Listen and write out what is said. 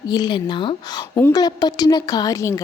இல்லைன்னா உங்களை பற்றின காரியங்கள்.